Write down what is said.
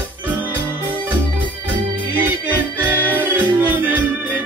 Y que eternamente.